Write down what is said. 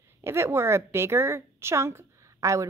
If it were a bigger chunk, I would